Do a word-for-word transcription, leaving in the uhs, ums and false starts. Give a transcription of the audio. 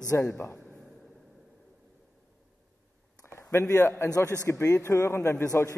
selber. Wenn wir ein solches Gebet hören, wenn wir solche